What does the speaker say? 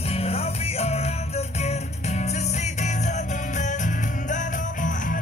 And I'll be around again to see these other men that are more.